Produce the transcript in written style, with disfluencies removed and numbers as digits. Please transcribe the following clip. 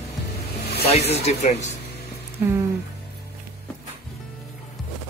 Size is different.